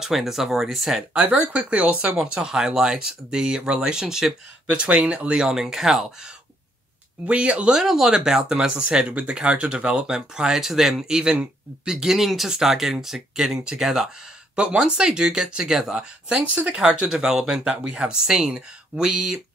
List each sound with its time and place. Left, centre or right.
0.0 s speech: centre
1.1 s speech: right
2.2 s speech: centre
4.6 s speech: right; by 6.0 s centre
7.2 s speech: right
7.7 s speech: centre
14.5 s speech: centre